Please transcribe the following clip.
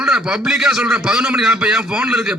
பப்ளிக்கா சொல்றேன். 11 மணி நான் இப்ப என் போன்ல இருக்கு.